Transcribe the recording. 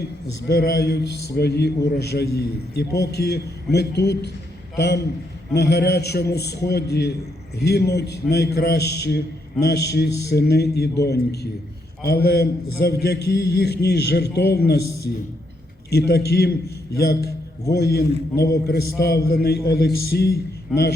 Збирають свої урожаї. І поки ми тут, там, на гарячому сході, гинуть найкращі наші сини і доньки. Але завдяки їхній жертовності і таким, як воїн новоприставлений Олексій, наш.